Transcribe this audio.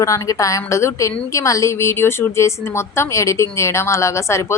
Time ఉండదు. 10కి మళ్ళీ వీడియో షూట్ చేసింది మొత్తం ఎడిటింగ్ చేయడం అలాగా సరిపోతుంది.